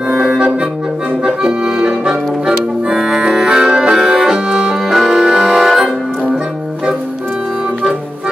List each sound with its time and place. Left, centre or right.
0.1 s music: centre
1.2 s accordion: centre